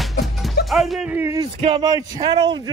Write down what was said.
I think you just got my channel.